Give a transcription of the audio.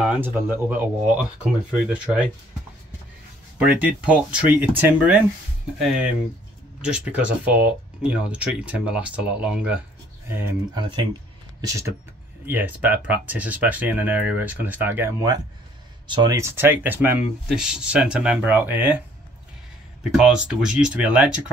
Signs of a little bit of water coming through the tray, but I did put treated timber in, just because I thought, you know, the treated timber lasts a lot longer, and I think it's just it's better practice, especially in an area where it's going to start getting wet. So I need to take this centre member out here, because there was used to be a ledge across.